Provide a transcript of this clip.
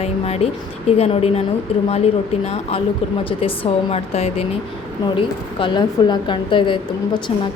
ಮಾಡಿ. ಈಗ ನೋಡಿ, ನಾನು ರುಮಾಲಿ ರೊಟ್ಟಿನ ಆಲೂ ಕುರ್ಮ ಜೊತೆ ಸರ್ವ್ ಮಾಡ್ತಾ ಇದ್ದೀನಿ. ನೋಡಿ, ಕಲರ್ಫುಲ್ಲಾಗಿ ಕಾಣ್ತಾ ಇದೆ, ತುಂಬ ಚೆನ್ನಾಗಿ.